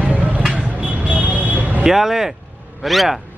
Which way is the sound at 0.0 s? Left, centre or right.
Right.